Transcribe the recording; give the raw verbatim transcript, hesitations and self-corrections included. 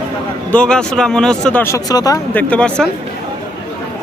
দোগাছড়া মনে হচ্ছে দর্শক শ্রোতা, দেখতে পাচ্ছেন।